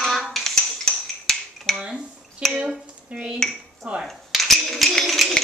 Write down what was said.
1, 2, 3, 4.